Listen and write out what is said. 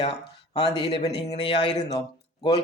ആദ്യ 11 ഇങ്ങനെയായിരുന്നു. ഗോൾ.